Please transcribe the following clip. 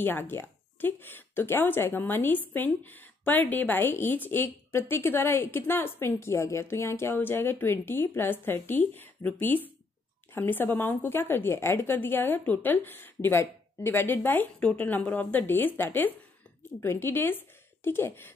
किया गया, ठीक। तो क्या हो जाएगा, money spend per day by each, एक प्रत्येक के द्वारा कितना स्पेंड किया गया, तो यहाँ क्या हो जाएगा 20 प्लस 30 रुपीज। हमने सब अमाउंट को क्या कर दिया, ऐड कर दिया है, total divided by total number of the days, that is 20 days, ठीक है।